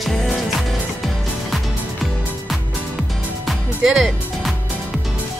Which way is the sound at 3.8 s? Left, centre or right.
Centre.